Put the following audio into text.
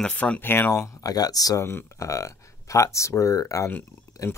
In the front panel, I got some pots were on in